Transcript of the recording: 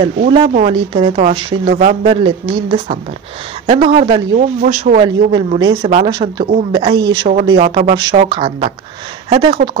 الأولى مواليد 23 نوفمبر ل 2 ديسمبر. النهاردة اليوم مش هو اليوم المناسب علشان تقوم بأي شغل يعتبر شاق عندك. هتاخد.